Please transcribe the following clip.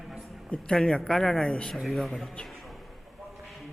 이탈리아 까라라에서 유학을 했죠.